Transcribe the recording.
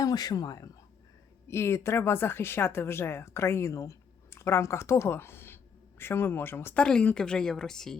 Маємо, що маємо. І треба захищати вже країну в рамках того, що ми можемо. Старлінки вже є в Росії.